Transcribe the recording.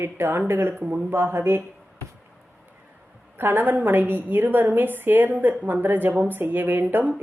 8 ஆண்டுகளுக்கு முன்பாகவே கணவன் மனைவி இருவருமே சேர்ந்து மந்திர ஜபம் செய்ய வேண்டும்.